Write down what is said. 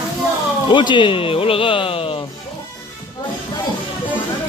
옳지, 올라가.